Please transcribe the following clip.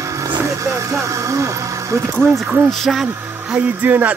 Sitting on top of the world with the queens of Queen Shining. How you doing out